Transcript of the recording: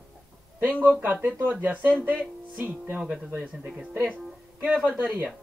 ¿Tengo cateto adyacente? Sí, tengo cateto adyacente que es 3. ¿Qué me faltaría?